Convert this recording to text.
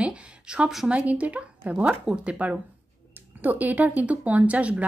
সব সময় কিন্তু এটা ব্যবহার করতে পারো। তো এটার কিন্তু 50 গ্রাম।